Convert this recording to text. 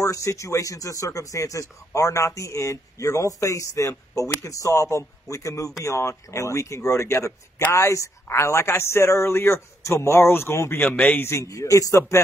Situations and circumstances are not the end. You're going to face them, but we can solve them. We can move beyond, and we can grow together. Guys, like I said earlier, tomorrow's going to be amazing. Yeah. It's the best.